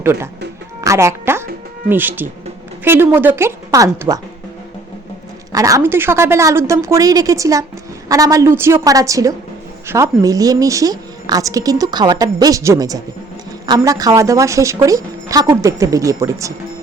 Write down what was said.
আর একটা মিষ্টি ফেলু মোদকের পান্তুয়া। আর আমি তো সকালবেলা আলুর দম করেই রেখেছিলাম, আর আমার লুচিও করা ছিল। সব মিলিয়ে মিশিয়ে আজকে কিন্তু খাওয়াটা বেশ জমে যাবে। আমরা খাওয়া দাওয়া শেষ করেই ঠাকুর দেখতে বেরিয়ে পড়েছি।